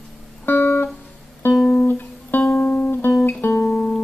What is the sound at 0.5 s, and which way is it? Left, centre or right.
Music, left.